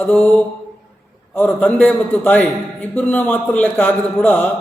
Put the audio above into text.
ಅದು ಅವರ ತಂದೆ ಮತ್ತು ತಾಯಿ ಇಬ್ಬರನ್ನ ಮಾತ್ರ ಲೆಕ್ಕ ಹಾಕಿದ್ರು ಕೂಡ.